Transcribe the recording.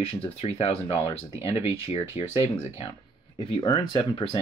Of $3,000 at the end of each year to your savings account. If you earn 7%